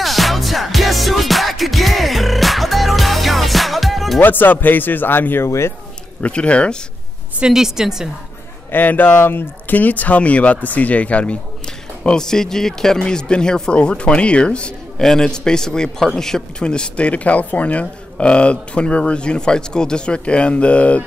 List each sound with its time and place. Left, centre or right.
0.0 s music: centre
4.2 s speech: left
6.2 s speech: centre
7.3 s a woman's voice: centre
8.7 s speech: left
12.0 s speech: centre